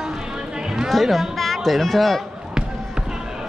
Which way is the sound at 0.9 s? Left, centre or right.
Centre.